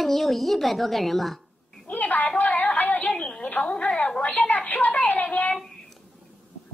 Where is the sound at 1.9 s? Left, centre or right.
Left.